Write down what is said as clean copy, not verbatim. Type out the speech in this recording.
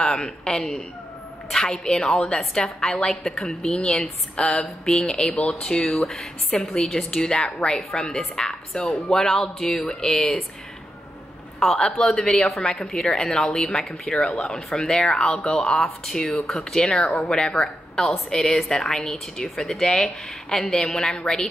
and type in all of that stuff. I like the convenience of being able to simply just do that right from this app. So what I'll do is I'll upload the video from my computer and then I'll leave my computer alone. From there, I'll go off to cook dinner or whatever else it is that I need to do for the day. And then when I'm ready